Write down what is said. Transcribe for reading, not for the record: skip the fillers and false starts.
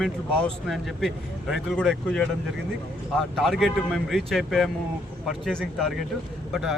బాగా వస్తున్నాయని చెప్పి రైతులు కూడా ఎక్కువ చేయడం జరిగింది. ఆ టార్గెట్ మేము రీచ్ అయిపోయాము, purchasing target. But.